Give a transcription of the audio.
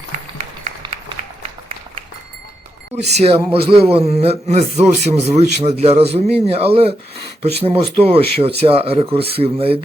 Рекурсія, можливо, не зовсім звична для розуміння, але почнемо з того, що ця рекурсивна ідея.